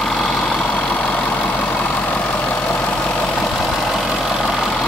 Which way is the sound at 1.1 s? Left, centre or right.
Left.